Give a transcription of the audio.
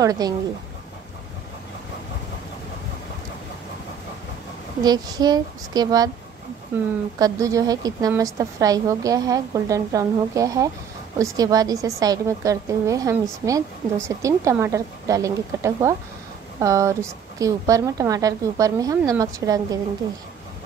छोड़ देंगे। देखिए उसके बाद कद्दू जो है कितना मस्त फ्राई हो गया है, गोल्डन ब्राउन हो गया है। उसके बाद इसे साइड में करते हुए हम इसमें 2 से 3 टमाटर डालेंगे कटा हुआ, और उसके ऊपर में टमाटर के ऊपर में हम नमक छिड़क देंगे।